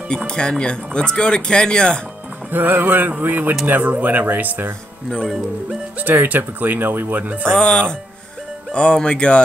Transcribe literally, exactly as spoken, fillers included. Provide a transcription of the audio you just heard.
Kenya. Let's go to Kenya! Uh, we would never win a race there. No, we wouldn't. Stereotypically, no, we wouldn't. Uh, oh my god.